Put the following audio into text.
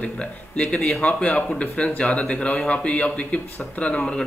दिख रहा है, लेकिन यहाँ पे आपको डिफरेंस ज़्यादा दिख रहा है। यहाँ पे आप देखिए 17 नंबर का।